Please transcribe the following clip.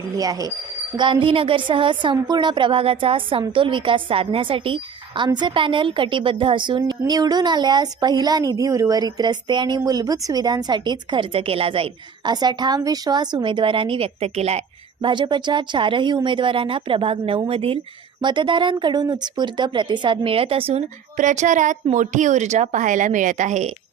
आहे. गांधीनगरसह संपूर्ण प्रभागाचा समतोल विकास साधण्यासाठी आमचे पॅनल कटिबद्ध असून निवडून आल्यास पहिला निधी उर्वरित रस्ते आणि मूलभूत सुविधांसाठीच खर्च केला जाईल, असा ठाम विश्वास उमेदवारांनी व्यक्त केला आहे. भाजपच्या चारही उमेदवारांना प्रभाग 9मधील मतदारांकडून उत्स्फूर्त प्रतिसाद मिळत असून प्रचारात मोठी ऊर्जा पाहायला मिळत आहे.